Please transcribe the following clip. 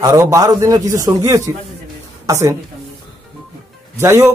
আরো বাহারুদ্দিনের কিছু সঙ্গী আছেন। যাই হোক।